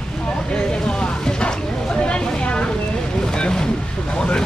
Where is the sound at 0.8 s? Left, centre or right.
Left.